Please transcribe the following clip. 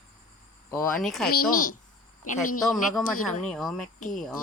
อ๋ออันนี้ไข่ต้ม มินี่และ ไข่ต้มแล้วก็มาทำนี่อ๋อแม็กกี้อ๋อ